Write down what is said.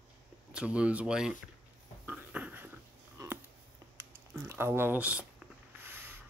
To lose weight. I lost.